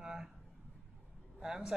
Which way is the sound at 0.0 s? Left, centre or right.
Centre.